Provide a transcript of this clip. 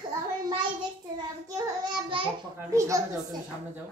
আমার মাই দেখছে না, কিভাবে আবার ভিডিও করছে। সামনে যাও।